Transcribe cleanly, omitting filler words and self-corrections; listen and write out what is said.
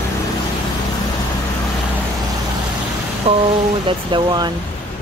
Oh, that's the one.